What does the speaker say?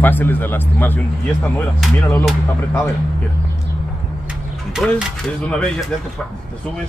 Fáciles de lastimarse. Y esta no era, mira luego que está apretada, mira. Entonces, es de una vez, ya te subes.